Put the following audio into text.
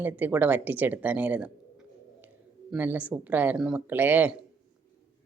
ഇത്തിരി കൂടെ വറ്റിച്ചെടുത്താനായിരുന്നു. നല്ല സൂപ്പറായിരുന്നു മക്കളെ.